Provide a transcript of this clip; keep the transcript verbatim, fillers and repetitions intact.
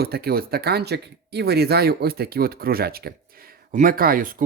Ось такий от стаканчик і вирізаю ось такі от кружечки. Вмикаю.